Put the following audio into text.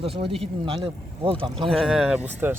ওই দেখি নাহলে বলতাম সমস্যা হ্যাঁ হ্যাঁ, বুঝতে পারছি।